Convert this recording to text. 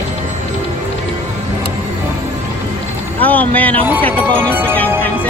Oh man, I almost had the bonus again. Times